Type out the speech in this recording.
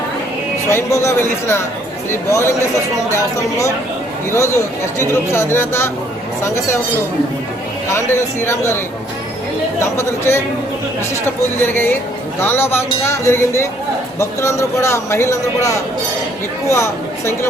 స్వయంభూగా వెలిసిన శ్రీ భోగలింగేశ్వర స్వామి దేవస్థానంలో ఈరోజు ఎస్టీ గ్రూప్స్ అధినేత సంఘ సేవకులు కాండ్రేగుల శ్రీరామ్ గారి దంపతులచే విశిష్ట పూజలు జరిగాయి. దానిలో భాగంగా జరిగింది. భక్తులందరూ కూడా, మహిళలందరూ కూడా ఎక్కువ సంఖ్యలో.